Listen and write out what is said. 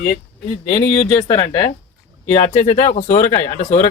ఇది దేనికి యూజ్ చేస్తారంటే ఇది వచ్చేసి అయితే ఒక సోరకాయ, అంటే సోరకాయ.